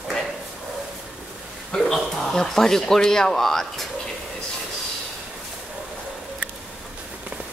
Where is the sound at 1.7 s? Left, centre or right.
Centre.